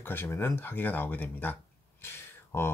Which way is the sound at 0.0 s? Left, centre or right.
Left.